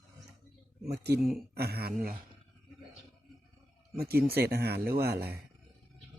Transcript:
มากินอาหารเหรอ มากินเศษอาหารหรือว่าอะไร